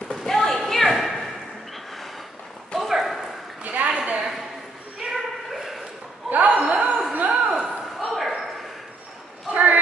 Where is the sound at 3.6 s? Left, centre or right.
Right.